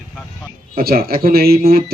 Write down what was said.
আচ্ছা, এখন এই মুহূর্তে।